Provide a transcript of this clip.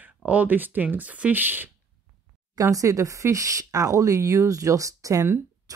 All these things, fish. You can see the fish, I only use just 10.